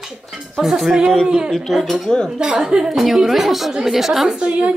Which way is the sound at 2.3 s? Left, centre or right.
Centre.